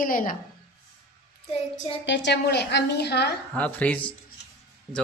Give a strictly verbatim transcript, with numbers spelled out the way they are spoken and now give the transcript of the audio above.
गेलेला. त्याच्यात त्याच्यामुळे आम्ही हा हा फ्रीज.